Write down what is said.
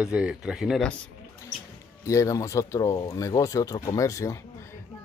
Es de trajineras. Y ahí vemos otro negocio, otro comercio.